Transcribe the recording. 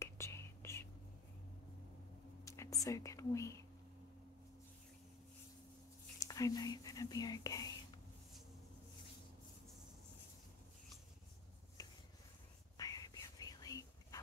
Can change. And so can we. I know you're gonna be okay. I hope you're feeling.